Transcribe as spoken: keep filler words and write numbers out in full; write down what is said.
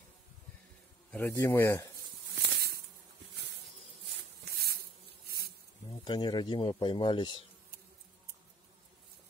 Родимые. Вот они, родимые, поймались.